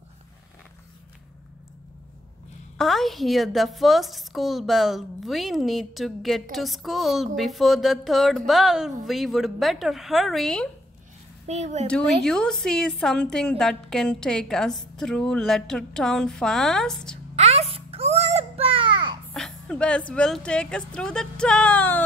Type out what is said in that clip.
I hear the first school bell. We need to get to school before the third bell. We would better hurry. Do you see something that can take us through Letter Town fast? A school bus! Bus will take us through the town.